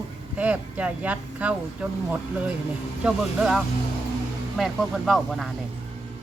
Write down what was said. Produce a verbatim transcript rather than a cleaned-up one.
แทบจะยัดเข้าจนหมดเลยนี่เจ้าเบิ่งเด้อเอา แม่นคนเพิ่นเว้าบ่นานเลย